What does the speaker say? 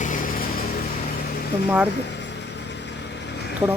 तो मार्ग थोड़ा।